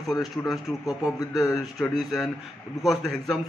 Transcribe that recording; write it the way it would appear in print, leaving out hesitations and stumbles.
For the students to cope up with the studies, and because the exams.